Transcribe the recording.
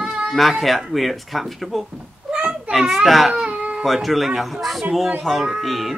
Mark out where it's comfortable and start by drilling a small hole at the end.